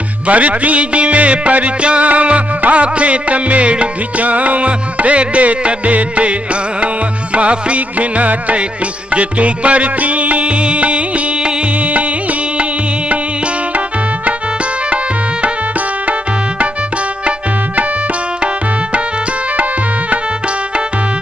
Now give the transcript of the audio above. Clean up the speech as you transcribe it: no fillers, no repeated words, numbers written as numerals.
پرچی جیویں پرچاواں، آکھیں تاں میڑ بھچاواں، تیݙے تݙے تے آواں، معافی گھناں تیکوں جے توں پرچیں۔